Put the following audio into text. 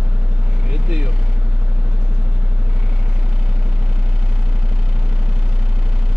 Good deal.